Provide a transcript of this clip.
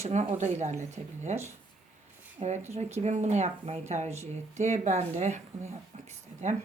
O da ilerletebilir. Evet, rakibim bunu yapmayı tercih etti. Ben de bunu yapmak istedim.